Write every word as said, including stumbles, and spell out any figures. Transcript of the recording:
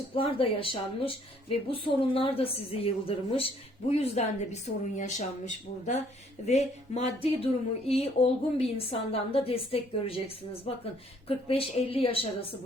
Da yaşanmış ve bu sorunlar da sizi yıldırmış. Bu yüzden de bir sorun yaşanmış burada ve maddi durumu iyi, olgun bir insandan da destek göreceksiniz. Bakın kırk beş elli yaş arası.